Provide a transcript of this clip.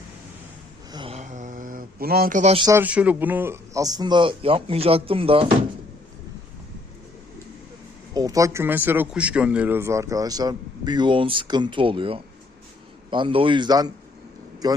Bunu arkadaşlar şöyle, bunu aslında yapmayacaktım da ortak kümeslere kuş gönderiyoruz arkadaşlar. Bir yoğun sıkıntı oluyor. Ben de o yüzden.